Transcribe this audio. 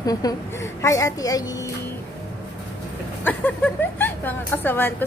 Hi, Ate Ayi! Mga kasamahan ko.